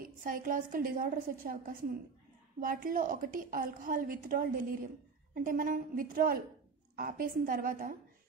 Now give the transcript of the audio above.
Psychological disorders వచ్చే అవకాశం ఉంది. వాటిల్లో ఒకటి alcohol withdrawal delirium. అంటే మనం విత్డ్రాల్ ఆపేసిన తర్వాత.